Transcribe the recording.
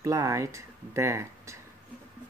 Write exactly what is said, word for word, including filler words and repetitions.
Implied that.